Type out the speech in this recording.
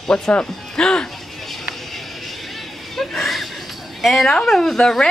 What's up? And out of the